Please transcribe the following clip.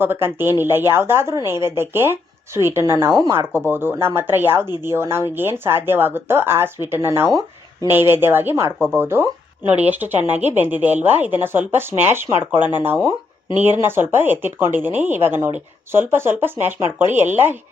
ಮಾಡ್ಕೋಬೇಕಂತೇನಿಲ್ಲ, ಯಾವುದಾದ್ರೂ ನೈವೇದ್ಯಕ್ಕೆ ಸ್ವೀಟನ್ನು ನಾವು ಮಾಡ್ಕೋಬೋದು. ನಮ್ಮ ಹತ್ರ ಯಾವ್ದು ಇದೆಯೋ, ನಮಗೇನು ಸಾಧ್ಯವಾಗುತ್ತೋ ಆ ಸ್ವೀಟನ್ನು ನಾವು ನೈವೇದ್ಯವಾಗಿ ಮಾಡ್ಕೋಬೋದು. ನೋಡಿ, ಎಷ್ಟು ಚೆನ್ನಾಗಿ ಬೆಂದಿದೆ ಅಲ್ವಾ? ಇದನ್ನು ಸ್ವಲ್ಪ ಸ್ಮ್ಯಾಶ್ ಮಾಡ್ಕೊಳ್ಳೋಣ ನಾವು. ನೀರನ್ನ ಸ್ವಲ್ಪ ಎತ್ತಿಟ್ಕೊಂಡಿದ್ದೀನಿ. ಇವಾಗ ನೋಡಿ, ಸ್ವಲ್ಪ ಸ್ವಲ್ಪ ಸ್ಮ್ಯಾಶ್ ಮಾಡ್ಕೊಳ್ಳಿ ಎಲ್ಲ.